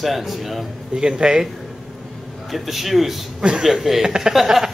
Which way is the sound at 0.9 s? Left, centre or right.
Centre.